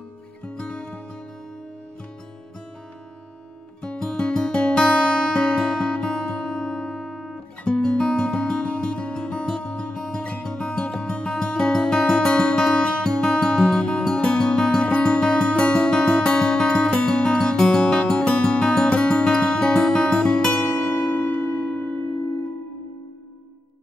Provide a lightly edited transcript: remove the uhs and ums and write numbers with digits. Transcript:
(no speech)